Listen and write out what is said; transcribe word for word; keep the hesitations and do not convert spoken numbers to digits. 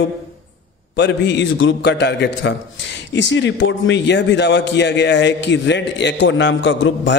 पर भी इस ग्रुप का टारगेट था। इसी रिपोर्ट में यह भी दावा किया गया है कि रेड एको नाम का ग्रुप।